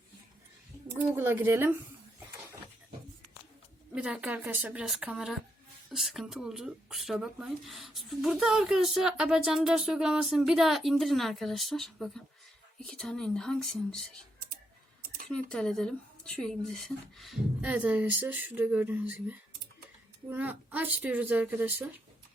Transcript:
Google'a girelim. Bir dakika arkadaşlar, biraz kamera sıkıntı oldu. Kusura bakmayın. Burada arkadaşlar, Ebe Canlı Ders uygulamasını bir daha indirin arkadaşlar. Bakın. İki tane indi. Hangisini indirsek? Şunu iptal edelim. Şu indirsin. Evet arkadaşlar, şurada gördüğünüz gibi. Bunu aç diyoruz arkadaşlar.